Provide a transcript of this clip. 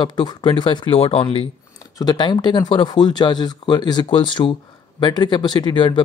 Up to 25 kilowatt only. So the time taken for a full charge is equals to battery capacity divided by